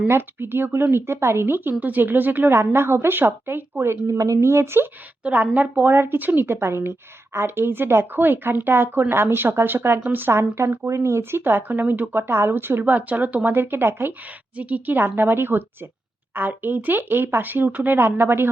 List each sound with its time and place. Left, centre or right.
0.1 s speech: right
4.0 s a woman's voice: right
5.2 s a woman's voice: right
12.8 s speech: right
14.5 s a woman's voice: right
14.9 s speech: right